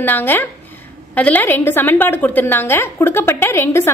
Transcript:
அதுல ரெண்டு சமன்பாடு கொடுத்திருந்தாங்க. கொடுக்கப்பட்ட ரெண்டு